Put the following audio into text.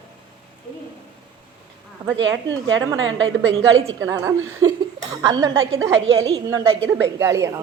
അപ്പോൾ ചേട്ടൻ പറയണ്ട ഇത് ബംഗാളി ചിക്കനാണ്. അന്നുണ്ടാക്കിയത് ഹരിയാലി, ഇന്നുണ്ടാക്കിയത് ബംഗാളിയാണോ.